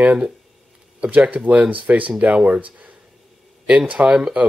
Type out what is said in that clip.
And objective lens facing downwards. In time of